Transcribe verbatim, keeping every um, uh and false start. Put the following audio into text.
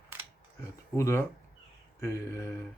Evet, bu da e,